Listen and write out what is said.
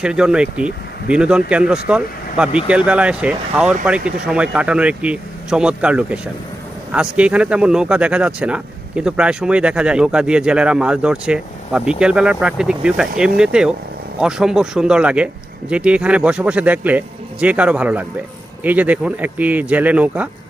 জন্য একটি বিনোদন কেন্দ্রস্থল বা বিকেলবেলা এসে হাওর পাড়ে কিছু সময় কাটানোর একটি চমৎকার লোকেশন। আজকে এখানে তেমন নৌকা দেখা যাচ্ছে না, কিন্তু প্রায় সময়ই দেখা যায় নৌকা দিয়ে জেলেরা মাছ ধরছে বা বিকেলবেলার প্রাকৃতিক ভিউটা এমনিতেও অসম্ভব সুন্দর লাগে, যেটি এখানে বসে বসে দেখলে যে কারো ভালো লাগবে। এই যে দেখুন একটি জেলে নৌকা।